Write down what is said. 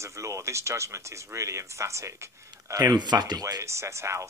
Of law, this judgment is really emphatic. Emphatic. The way it's set out.